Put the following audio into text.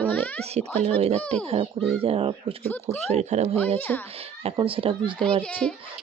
মানে শীতকালের ওয়েদারটাই খারাপ করে দিয়েছে। আর আমার পুচকুর খুব শরীর খারাপ হয়ে গেছে, এখন সেটা বুঝতে পারছি।